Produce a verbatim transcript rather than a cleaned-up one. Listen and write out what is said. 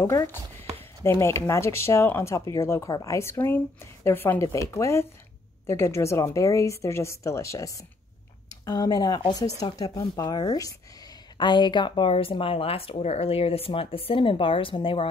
Yogurt. They make magic shell on top of your low-carb ice cream. They're fun to bake with. They're good drizzled on berries. They're just delicious. Um, and I also stocked up on bars. I got bars in my last order earlier this month, the cinnamon bars, when they were